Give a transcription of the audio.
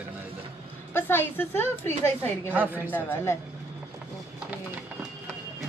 വരുന്നത് ഇത്. അപ്പൊ sizes free size ആയിരിക്കും വരുന്നുണ്ടാവുക അല്ലേ? ഓക്കെ.